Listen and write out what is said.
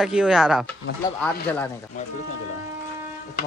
किए हो यार आप, मतलब आग जलाने का। मैं पुलिस नहीं जला।